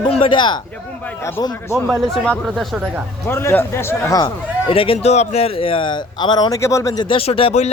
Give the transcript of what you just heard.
বোম্বাইটা বোম্বাই লিচু মাত্র 150 টাকা। হ্যাঁ, এটা কিন্তু আপনার আবার অনেকে বলবেন যে 150 টাকা বললে।